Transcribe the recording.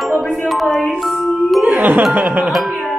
Aku habis ngapain sih? Maaf ya.